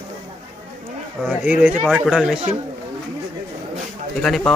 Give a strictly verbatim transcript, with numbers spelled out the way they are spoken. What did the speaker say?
আর এই রয়েছে পাওয়ার total machine এখানে। পাওয়ার।